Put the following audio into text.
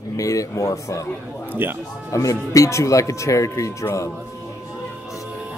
Made it more fun. Yeah. I'm going to beat you like a Cherokee drum.